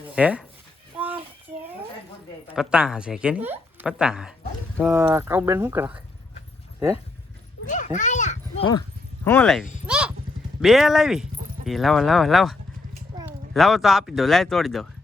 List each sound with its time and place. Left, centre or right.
0.1 s speech: centre
0.9 s child singing: centre
2.6 s a woman's voice: centre
7.6 s a child's voice: left; by 9.6 s centre
9.8 s a sound: centre
10.6 s speech: centre